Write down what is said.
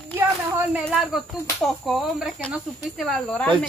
Yo mejor me largo tú poco, hombre, que no supiste valorarme. Pues.